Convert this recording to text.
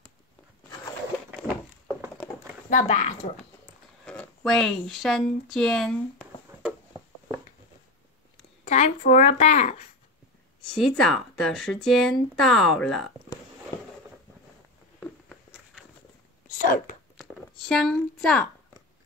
The bathroom. 卫生间。 Time for a bath. 洗澡的时间到了。 Soap. 香皂。